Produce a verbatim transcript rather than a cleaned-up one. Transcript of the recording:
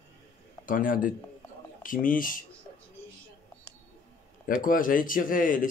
Corner de Kimmich. Y'a quoi? J'allais tirer.